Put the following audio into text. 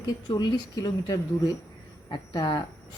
40 kilometre দূরে একটা।